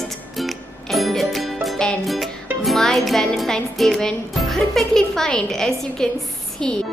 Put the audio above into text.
Ended, and my Valentine's Day went perfectly fine, as you can see.